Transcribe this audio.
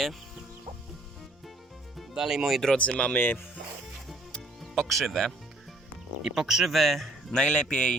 Dalej, moi drodzy, mamy pokrzywę. I pokrzywę najlepiej